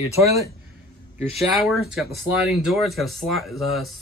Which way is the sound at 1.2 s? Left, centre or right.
Centre.